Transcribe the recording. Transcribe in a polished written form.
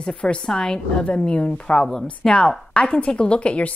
Is the first sign of immune problems. Now, I can take a look at your